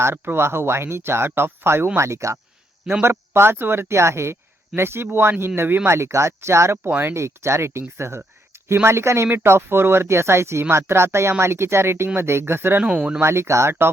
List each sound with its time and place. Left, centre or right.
0.3 s speech: right
2.0 s speech: right
3.0 s speech: right
5.9 s speech: right
9.3 s speech: right
12.8 s speech: centre
13.2 s speech: right